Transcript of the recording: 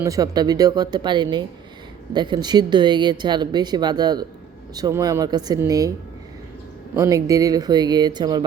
সবটা ভিডিও করতে পারিনি। দেখেন সিদ্ধ হয়ে গিয়েছে, আর বেশি বাজার সময় আমার কাছে নেই, অনেক দেরি হয়ে গিয়েছে আমার।